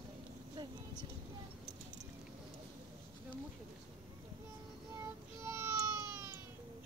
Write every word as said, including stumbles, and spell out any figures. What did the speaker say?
Дай маме телефон. Тебя мухи.